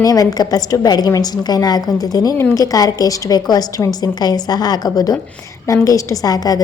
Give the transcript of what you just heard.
1 ಕಪ್ಪಷ್ಟು ಬ್ಯಾಡಗಿ ಮೆಣಸಿನ್ಕಾಯಿನ ಹಾಕೊತಿದ್ದೀನಿ. ನಿಮಗೆ ಖಾರಕ್ಕೆ ಎಷ್ಟು ಬೇಕೋ ಅಷ್ಟು ಮೆಣಸಿನ್ಕಾಯಿ ಸಹ ಹಾಕೋಬೋದು. ನಮಗೆ ಇಷ್ಟು ಸಾಕಾಗುತ್ತೆ.